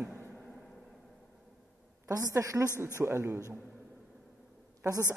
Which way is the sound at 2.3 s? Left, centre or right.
Right.